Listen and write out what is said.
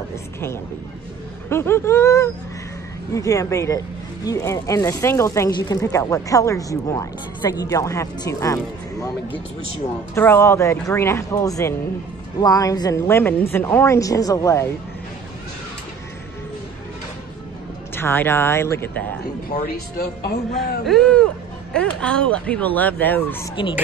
This candy. You can't beat it. And the single things, you can pick out what colors you want, so you don't have to Mama gets what she wants. Throw all the green apples and limes and lemons and oranges away. Tie-dye, look at that. And party stuff. Oh, wow. Ooh, ooh, oh, people love those skinny.